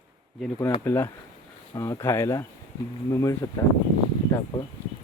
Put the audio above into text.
जेणेकरून आपल्याला खायला मिळू शकतात सीताफळ.